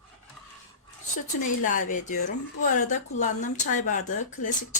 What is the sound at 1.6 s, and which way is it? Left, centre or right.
Speech, left.